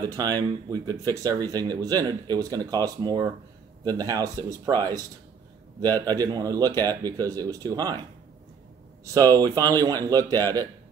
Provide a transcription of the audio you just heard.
The time we could fix everything that was in it, it was going to cost more than the house that was priced that I didn't want to look at because it was too high. So we finally went and looked at it.